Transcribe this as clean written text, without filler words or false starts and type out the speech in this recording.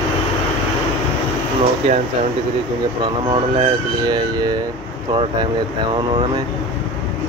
Nokia N73 क्योंकि पुराना model है, इसलिए ये थोड़ा टाइम लेता है ऑन होने में।